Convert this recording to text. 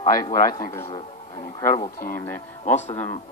What I think is an incredible team. Most of them